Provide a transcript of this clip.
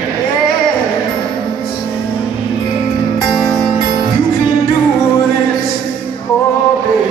Yes, you can do this, oh baby.